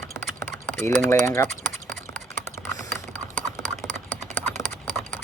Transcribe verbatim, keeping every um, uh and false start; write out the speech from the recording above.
ตีแรงๆครับ